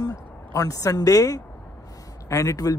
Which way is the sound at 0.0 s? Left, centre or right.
Left.